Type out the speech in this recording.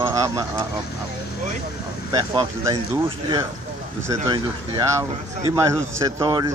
A performance da indústria, do setor industrial e mais outros setores.